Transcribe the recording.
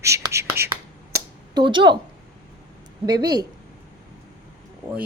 Tojo baby, ওই।